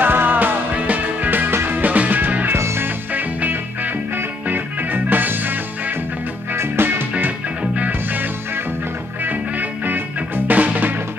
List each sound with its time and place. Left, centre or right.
0.0 s music: right
2.5 s music: right
3.1 s music: right
6.5 s music: right